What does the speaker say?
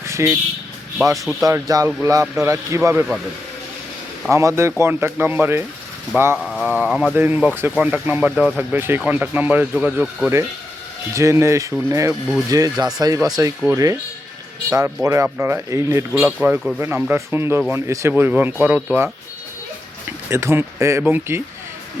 Sheet বা সুতার জালগুলা আপনারা কিভাবে পাবেন? আমাদের কন্ট্যাক্ট নাম্বারে বা আমাদের ইনবক্সে কন্ট্যাক্ট নাম্বার দেওয়া থাকবে, সেই কন্ট্যাক্ট নাম্বারে যোগাযোগ করে জেনে শুনে বুঝে যাচাই বাছাই করে তারপরে আপনারা এই নেটগুলো ক্রয় করবেন। আমরা সুন্দরবন এসে পরিবহন করতোয়া এবং কি।